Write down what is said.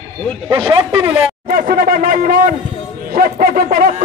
শক্তি নিলেন jersey number 9 ইমন, শেষ পর্যন্ত।